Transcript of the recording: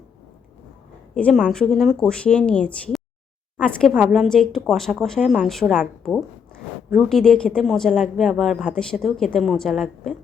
এই যে মাংস কিন্তু আমি কষিয়ে নিয়েছি। আজকে ভাবলাম যে একটু কষা কষায় মাংস রাখবো, রুটি দিয়ে খেতে মজা লাগবে, আবার ভাতের সাথেও খেতে মজা লাগবে।